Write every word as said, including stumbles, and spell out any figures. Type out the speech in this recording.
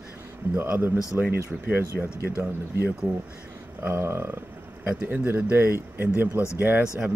you know, other miscellaneous repairs you have to get done in the vehicle. Uh, at the end of the day, and then plus gas, having